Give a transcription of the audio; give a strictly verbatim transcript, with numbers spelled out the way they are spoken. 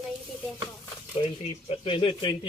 twenty pesos. twenty, twenty, twenty.